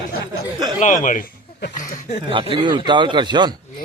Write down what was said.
લાવો મારી. આટલી બધી ઉતાવળ કરશો ને.